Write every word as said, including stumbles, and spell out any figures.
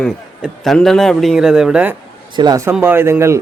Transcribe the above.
தண்டனை அப்படிங்கிறத விட சில அசம்பாவிதங்கள்.